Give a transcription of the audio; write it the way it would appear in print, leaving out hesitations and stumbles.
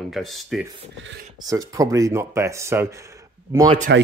And go stiff. So it's probably not best. So my take